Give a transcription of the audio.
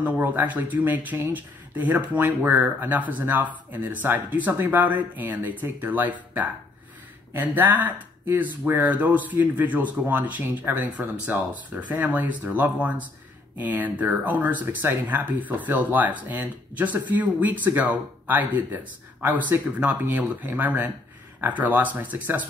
In the world actually do make change. They hit a point where enough is enough and they decide to do something about it and they take their life back. And that is where those few individuals go on to change everything for themselves, their families, their loved ones, and their owners of exciting, happy, fulfilled lives. And just a few weeks ago, I did this. I was sick of not being able to pay my rent after I lost my successful